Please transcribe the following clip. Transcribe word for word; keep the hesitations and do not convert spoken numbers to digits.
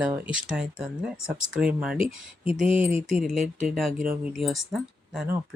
ಇಷ್ಟ ಆಯಿತು ಅಂದರೆ ಸಬ್ಸ್ಕ್ರೈಬ್ ಮಾಡಿ. ಇದೇ ರೀತಿ ರಿಲೇಟೆಡ್ ಆಗಿರೋ ವೀಡಿಯೋಸ್ನ ನಾನು ಅಪ್ಲೋಡ್.